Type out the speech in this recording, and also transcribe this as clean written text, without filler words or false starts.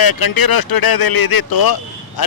ಕಂಠೀರವ ಸ್ಟುಡಿಯೋದಲ್ಲಿ ಇದಿತ್ತು.